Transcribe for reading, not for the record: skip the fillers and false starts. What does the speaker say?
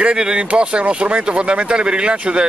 Credito d'imposta è uno strumento fondamentale per il rilancio